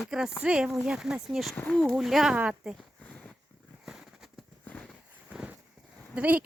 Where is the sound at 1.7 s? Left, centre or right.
Centre.